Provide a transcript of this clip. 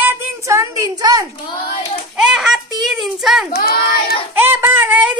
दिन्छन् दिन्छन्, ए हात्ती दिन्छन्, ए बाघै।